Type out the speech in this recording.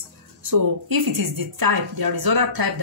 So if it is the type, there is other type.